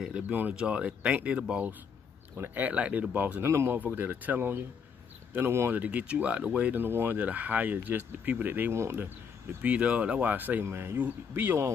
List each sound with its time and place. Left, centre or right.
0.1 s speech: right
2.3 s speech: right
3.4 s speech: right
3.8 s speech: right
5.8 s speech: centre
6.7 s speech: right
9.0 s speech: right
10.6 s speech: right